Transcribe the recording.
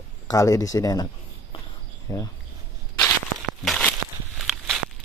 Kali di sini enak ya.